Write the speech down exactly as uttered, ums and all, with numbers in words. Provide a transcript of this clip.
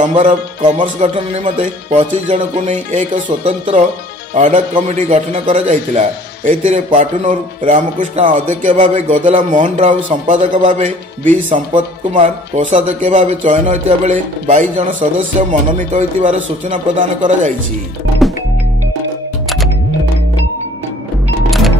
Chamber of commerce ଗଠନ ନିମନ୍ତେ ପଚିଶ ଜଣଙ୍କୁ ନେଇ ଏକ ସ୍ୱତନ୍ତ୍ର ଆଡକ୍ କମିଟି ଗଠନ କରାଯାଇଥିଲା। ଏଥିରେ ପାଟୁନୁର ରାମକୃଷ୍ଣ ଅଧ୍ୟକ୍ଷ ଭାବେ, ଗଦଲା ମୋହନ ରାଓ ସମ୍ପାଦକ ଭାବେ, ବି ସମ୍ପତ କୁମାର କୋଷାଧ୍ୟକ୍ଷ ଭାବେ ଚୟନ ହୋଇଥିବା ବେଳେ ବାଇଶ ଜଣ ସଦସ୍ୟ ମନୋନୀତ ହୋଇଥିବାର ସୂଚନା ପ୍ରଦାନ କରାଯାଇଛି।